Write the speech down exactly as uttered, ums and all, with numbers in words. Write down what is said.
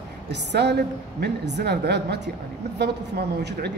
السالب من ال Zener diode مالتي اني، بالضبط مثل ما موجود عندي.